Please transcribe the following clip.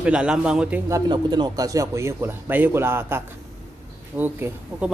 Mpe nalamba yango te, ngai mpe nakuta na occasion ya koyekola, bayekolaka kaka. Ok.